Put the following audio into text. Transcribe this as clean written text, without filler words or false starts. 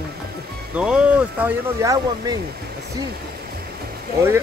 No, estaba lleno de agua, men. Así. Oye.